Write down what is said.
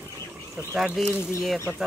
কোথা ডিম দিয়ে, কোথা।